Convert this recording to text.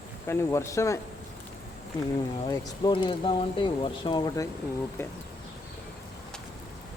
కానీ వర్షమే. ఎక్స్ప్లోర్ చేద్దామంటే వర్షం ఒకటి. ఓకే.